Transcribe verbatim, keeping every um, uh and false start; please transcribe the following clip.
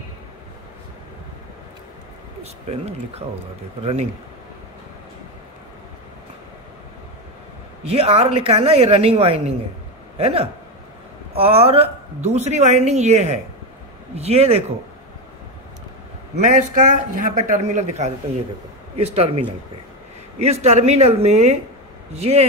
इस पे ना लिखा होगा, देखो रनिंग, ये आर लिखा है ना, ये रनिंग वाइंडिंग है, है ना। और दूसरी वाइंडिंग ये है, ये देखो, मैं इसका यहाँ पे टर्मिनल दिखा देता हूँ। ये देखो, इस टर्मिनल पे, इस टर्मिनल में ये।